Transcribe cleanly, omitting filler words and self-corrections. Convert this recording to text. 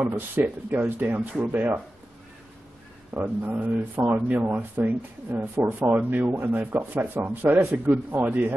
Of a set that goes down to about, I don't know, 5 mil I think, 4 or 5 mil, and they've got flats on. So that's a good idea.